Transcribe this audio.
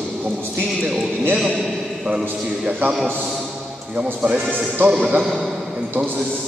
Combustible o dinero para los que viajamos, digamos, para este sector, ¿verdad? Entonces.